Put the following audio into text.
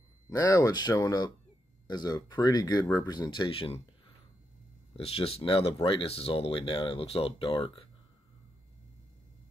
Now it's showing up as a pretty good representation. It's just now the brightness is all the way down. It looks all dark.